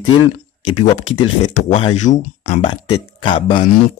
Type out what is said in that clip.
L, epi w ap kite l fè 3 jou anba tèt kabann ou.